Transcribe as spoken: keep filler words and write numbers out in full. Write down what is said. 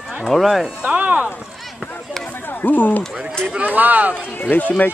All right. Stop. Ooh. Way to keep it alive. At least you make.